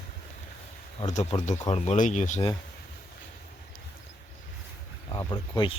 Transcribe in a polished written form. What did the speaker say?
અડધો પડધું ખડ બળી ગયું છે. આપણે કોઈ.